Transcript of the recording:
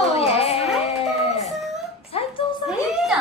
イエーイ。斉藤さん、ゆきちゃん。